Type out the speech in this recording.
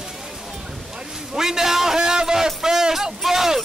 We now have our first vote!